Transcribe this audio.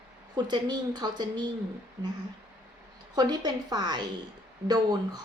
คุณจะนิ่งเขาจะนิ่งนะคะ คนที่เป็นฝ่ายโดน